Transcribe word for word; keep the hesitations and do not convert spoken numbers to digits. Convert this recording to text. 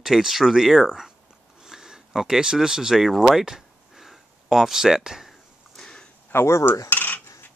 Rotates through the air. Okay, so this is a right offset. However,